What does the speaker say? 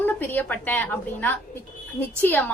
பிரியப்பட்டேன் அப்படின்னா நிச்சயமா.